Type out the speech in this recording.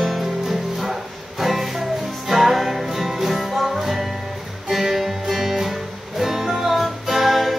I can't stand to fight. And not that.